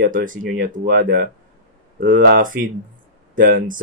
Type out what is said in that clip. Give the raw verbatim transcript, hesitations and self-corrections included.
Atau si Nyonya Tua, ada La Fidanza.